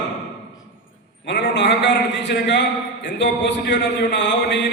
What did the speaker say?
మనలో ఉన్న అహంకారాన్ని తీసినాక ఎంతో పాజిటివ్ ఎనర్జీ ఉన్న ఆవు నెయ్యి.